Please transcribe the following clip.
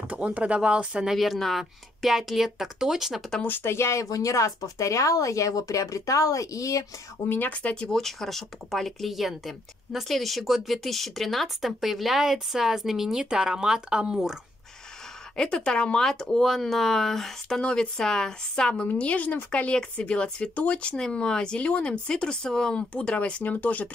Он продавался, наверное, 5 лет так точно, потому что я его не раз повторяла, я его приобретала, и у меня, кстати, его очень хорошо покупали клиенты. На следующий год, в 2013, появляется знаменитый аромат «Амур». Этот аромат, он становится самым нежным в коллекции, белоцветочным, зеленым, цитрусовым, пудровость в нем тоже.